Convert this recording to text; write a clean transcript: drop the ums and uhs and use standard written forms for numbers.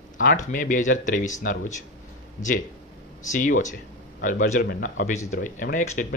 8 મે 2023ના રોજ જે સીઈઓ છે બર્જર પેઇન્ટના અભિજીત રોય, એમણે એક સ્ટેટમેન્ટ.